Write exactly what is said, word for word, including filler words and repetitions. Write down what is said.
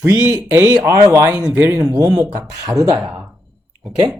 V A R Y는 vary는 무엇 무엇과 다르다야. 오케이?